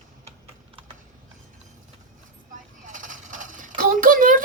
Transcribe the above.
Kanka nerede?